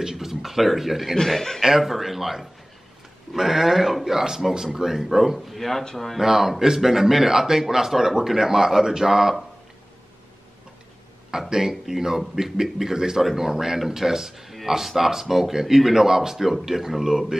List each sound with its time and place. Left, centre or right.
0.0 s speech: centre
1.3 s speech: centre
1.8 s speech: centre
5.6 s speech: centre
6.1 s speech: centre
11.3 s speech: right
12.9 s speech: right